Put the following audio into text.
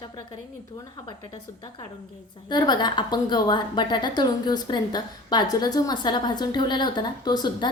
अशा प्रकारे निथळून हा बटाटा सुद्धा काढून घ्यायचा आहे. तर बघा, आपण गवार बटाटा तळून घेऊसपर्यंत बाजूला जो मसाला भाजून ठेवलेला होता ना, तो सुद्धा.